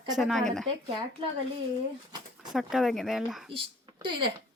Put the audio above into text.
ಚೆನ್ನಾಗಿದೆ. ಕ್ಯಾಟ್ಲಾಗ್ ಅಲ್ಲಿ. ಸಕ್ಕತ್ತಾಗಿದೆ ಎಲ್ಲ. ಇಷ್ಟು ಇದೆ.